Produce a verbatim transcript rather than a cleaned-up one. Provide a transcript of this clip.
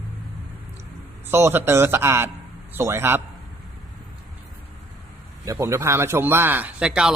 โซ่สเตอร์สะอาดสวยครับ เดี๋ยวผมจะพามาชมว่า แซด เก้า